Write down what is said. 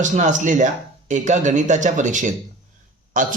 प्रश्न असलेल्या एका गणिताच्या परीक्षेत अचूक.